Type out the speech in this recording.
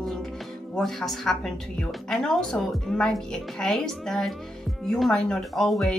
What has happened to you. And also it might be a case that you might not always